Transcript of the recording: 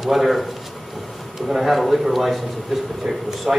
Whether we're going to have a liquor license at this particular site.